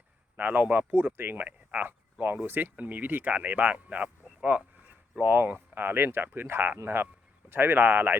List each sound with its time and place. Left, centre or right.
0.3 s speech: right